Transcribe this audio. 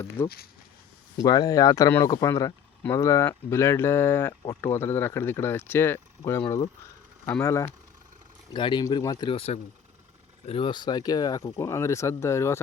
ಗೋಳೆ ಯಾವ ಥರ ಮಾಡ್ಬೇಕಪ್ಪ ಅಂದ್ರೆ, ಮೊದಲು ಬಿಲೇಡ್ಲೆ ಒಟ್ಟು ಒತ್ತಡದ್ರ ಆ ಕಡೆ ಈ ಕಡೆ ಹಚ್ಚಿ ಗೋಳೆ ಮಾಡೋದು. ಆಮೇಲೆ ಗಾಡಿ ಹಿಂಬರಿಗೆ ಮತ್ತೆ ರಿವರ್ಸ್ ಹಾಕ್ಬೇಕು. ರಿವರ್ಸ್ ಹಾಕಿ ಹಾಕ್ಬೇಕು. ಅಂದ್ರೆ ಸದ್ಯ ರಿವರ್ಸ್.